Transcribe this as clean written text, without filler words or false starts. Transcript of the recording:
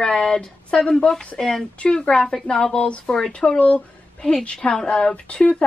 Read 7 books and 2 graphic novels for a total page count of